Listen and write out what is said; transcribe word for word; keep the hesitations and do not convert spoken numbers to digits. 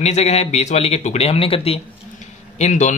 अपनी जगह है, बीच वाली के टुकड़े हमने कर दिए। इन दोनों।